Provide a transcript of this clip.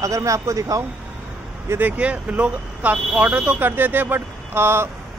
अगर मैं आपको दिखाऊं, ये देखिए लोग ऑर्डर तो कर देते हैं बट।